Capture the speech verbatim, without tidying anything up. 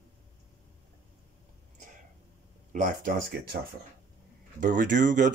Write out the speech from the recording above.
Life does get tougher, but we do get